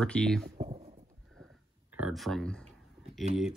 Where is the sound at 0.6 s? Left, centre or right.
Centre.